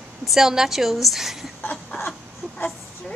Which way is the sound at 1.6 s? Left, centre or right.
Left.